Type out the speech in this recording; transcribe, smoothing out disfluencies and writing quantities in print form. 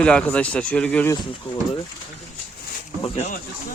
Şöyle arkadaşlar, şöyle görüyorsunuz kovaları. Bakın.